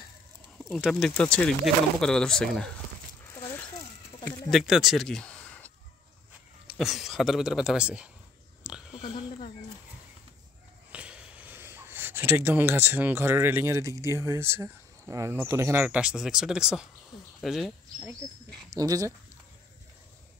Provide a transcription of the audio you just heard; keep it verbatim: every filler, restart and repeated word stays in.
এটা আমি দেখতে পাচ্ছি এদিক দিয়ে কোনো পোকা টোকা ধরছে কিনা দেখতে পাচ্ছি আর কি। হাতের ভিতরে ব্যথা পাইছি। এটা একদম গাছ ঘরের রেলিংয়ের দিক দিয়ে হয়েছে। আর নতুন এখানে আরেকটা আসতেছে, দেখছো? এটা দেখছো? এই যে এই যে।